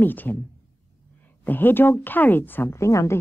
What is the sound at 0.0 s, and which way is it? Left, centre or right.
Speech, left.